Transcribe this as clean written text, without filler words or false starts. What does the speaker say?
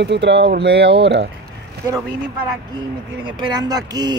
Tu trabajo por media hora. Pero vine para aquí, me tienen esperando aquí.